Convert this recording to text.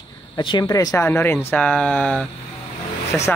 At syempre sa ano rin, sa